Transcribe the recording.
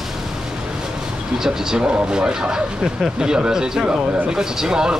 你接1000我嘛无爱卡，你去后壁洗手啦，你阁1000我。